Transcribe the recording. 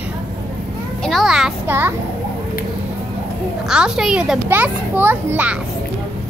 In Alaska. I'll show you the best for last.